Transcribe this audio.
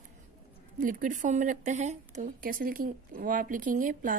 Liquid form में रखता है तो कैसे लिखेंगे, वो आप लिखेंगे।